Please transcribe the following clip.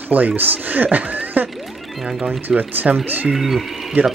place. And I'm going to attempt to get a